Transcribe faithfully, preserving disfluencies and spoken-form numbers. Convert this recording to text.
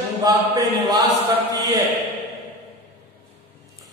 भूभाग पे निवास करती है।